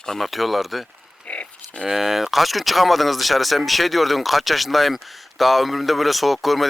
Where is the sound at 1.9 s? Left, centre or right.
Centre.